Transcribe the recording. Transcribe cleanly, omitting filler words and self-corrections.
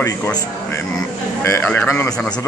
Alegrándonos a nosotros.